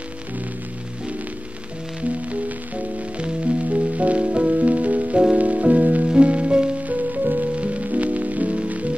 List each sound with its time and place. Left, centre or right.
2.0 s music: right
6.0 s music: right
6.9 s music: right